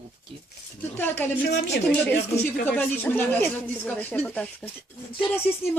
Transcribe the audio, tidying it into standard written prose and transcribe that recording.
To tak, ale my na tym lotnisku się wychowaliśmy na nasze lotnisko. Jako tackę. Teraz jest nie.